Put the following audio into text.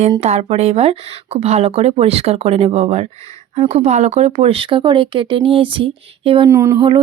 দেন তারপরে এবার খুব ভালো করে পরিষ্কার করে নেব। আবার আমি খুব ভালো করে পরিষ্কার করে কেটে নিয়েছি। এবার নুন হলুদ।